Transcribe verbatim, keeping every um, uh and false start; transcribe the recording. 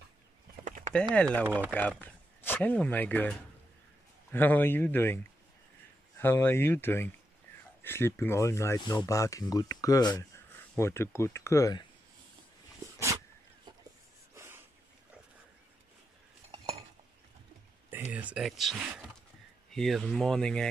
Bella woke up. Hello, my girl. How are you doing? How are you doing? Sleeping all night, no barking. Good girl. What a good girl. Here's action. Here's morning action.